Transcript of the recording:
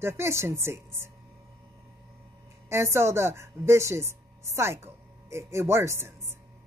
Deficiencies. And so the vicious cycle, it worsens.